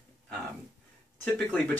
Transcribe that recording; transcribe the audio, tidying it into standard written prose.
Typically